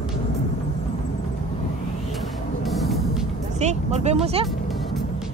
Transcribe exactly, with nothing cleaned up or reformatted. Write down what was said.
Sí, volvemos ya.